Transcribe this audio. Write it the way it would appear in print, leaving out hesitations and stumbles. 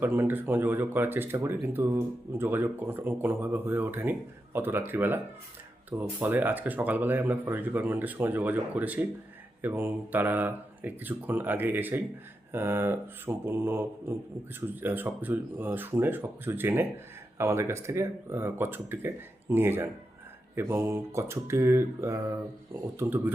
ডিপার্টমেন্টের সঙ্গে যোগাযোগ করার চেষ্টা করি, কিন্তু যোগাযোগ কোনোভাবে হয়ে ওঠেনি অত রাত্রিবেলা। তো ফলে আজকে সকালবেলায় আমরা ফরেস্ট ডিপার্টমেন্টের সঙ্গে যোগাযোগ করেছি এবং তারা এই কিছুক্ষণ আগে এসেই সম্পূর্ণ কিছু সব কিছু শুনে, সব কিছু জেনে আমাদের কাছ থেকে কচ্ছপটিকে নিয়ে যান এবং কচ্ছপটি অত্যন্ত।